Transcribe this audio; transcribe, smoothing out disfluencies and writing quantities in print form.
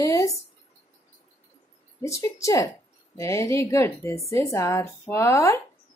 Is which picture? Very good. This is R for.